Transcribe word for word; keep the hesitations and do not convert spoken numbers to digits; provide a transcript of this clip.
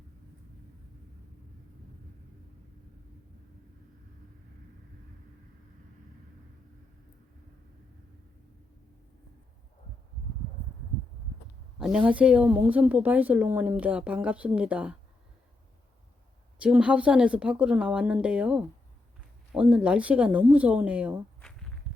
안녕하세요. 몽산포 바이솔농원입니다. 반갑습니다. 지금 하우스 안에서 밖으로 나왔는데요. 오늘 날씨가 너무 좋으네요.